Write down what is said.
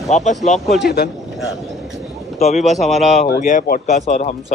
वापस लॉक खोल चेतन। तो अभी बस हमारा हो गया है पॉडकास्ट और हम सब।